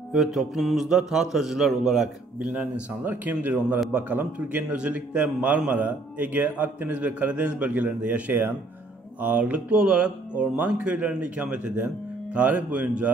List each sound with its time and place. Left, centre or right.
0.1 s mantra: centre
0.7 s speech: centre
2.3 s mantra: right
4.6 s mantra: right
5.7 s a man's voice: right
8.3 s speech: right
9.2 s mantra: right
12.4 s a man's voice: right